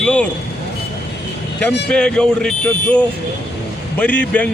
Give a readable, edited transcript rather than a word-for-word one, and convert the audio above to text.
ಬೆಂಗಳೂರು. ಕೆಂಪೇಗೌಡರಿಟ್ಟದ್ದು ಬರೀ.